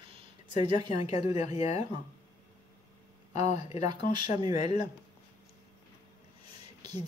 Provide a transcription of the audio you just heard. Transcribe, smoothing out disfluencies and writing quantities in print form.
Ça veut dire qu'il y a un cadeau derrière. Ah, et l'archange Chamuel qui